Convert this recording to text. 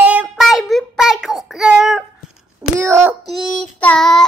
Bye bye. Kita.